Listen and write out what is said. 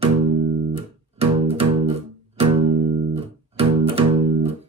(no speech)